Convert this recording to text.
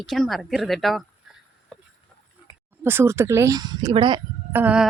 മറക്കരുത് കേട്ടോ. അപ്പോൾ സുഹൃത്തുക്കളെ, ഇവിടെ.